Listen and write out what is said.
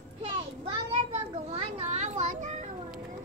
Hey, whatever going on.